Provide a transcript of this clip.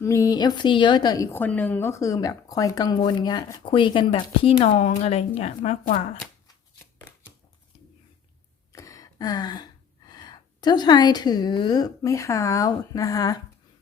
มี FC เยอะแต่อีกคนนึงก็คือแบบคอยกังวลเงี้ย คุยกันแบบพี่น้องอะไรเงี้ยมากกว่า เจ้าชายถือไม้เท้านะคะ